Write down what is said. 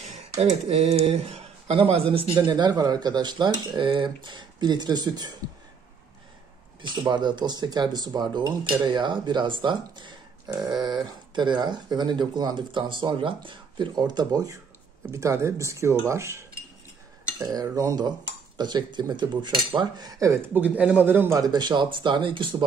Evet, ana malzemesinde neler var arkadaşlar? 1 litre süt, 1 su bardağı toz şeker, 1 su bardağı un, tereyağı, biraz da tereyağı ve vanilya kullandıktan sonra bir orta boy bir tane bisküvi var. Rondo da çektiğim eti burçak var. Evet, bugün elmalarım vardı 5-6 tane, 2 su